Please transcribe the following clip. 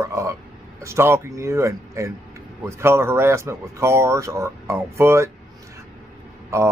Stalking you and with color harassment with cars or on foot.